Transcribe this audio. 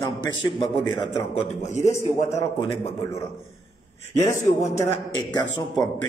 Empêcher Gbagbo de rentrer en Côte d'Ivoire. Il est-ce que Ouattara connaît Gbagbo Laurent? Il est-ce que Ouattara est garçon pour empêcher